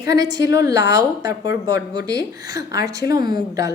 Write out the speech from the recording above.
এখানে ছিল লাউ, তারপর বটবডি, আর ছিল মুগ ডাল।